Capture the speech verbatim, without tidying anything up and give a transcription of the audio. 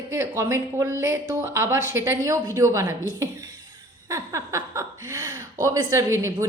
Comment করলে তো আবার সেটা নিয়েও ভিডিও বানাবি। ও মিস্টার ভিনি।